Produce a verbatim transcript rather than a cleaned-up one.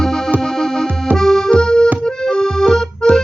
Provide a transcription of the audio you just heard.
(no speech)